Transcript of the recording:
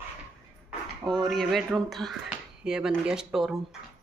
और ये बेडरूम था, ये बन गया स्टोर रूम।